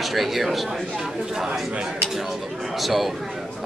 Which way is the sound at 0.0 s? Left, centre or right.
Centre.